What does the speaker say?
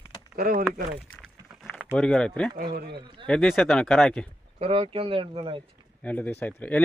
ಕರ ಹೋರಿ ಕರ ಐತಿ. ಹೋರಿಗಾರ ಐತ್ರಿ? ಹೋರಿ. ಎಷ್ಟು ದಿವಸ ಆಯ್ತಣ್ಣ ಕರ ಹಾಕಿ? ಕರ ಹಾಕಿ ಒಂದು 8 ದಿನ ಆಯ್ತು. 8 ದಿವಸ ಆಯ್ತು ರೀ. ಎಲ್ಲಿ?